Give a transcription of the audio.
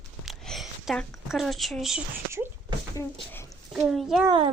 Так, короче, еще чуть-чуть. Я.